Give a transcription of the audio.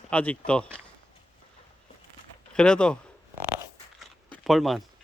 아직도. 그래도 볼만.